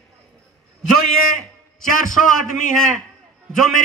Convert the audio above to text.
जो ये 400 आदमी हैं जो मेरी।